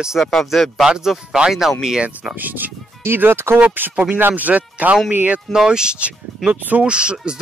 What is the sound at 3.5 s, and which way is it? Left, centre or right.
Speech, right.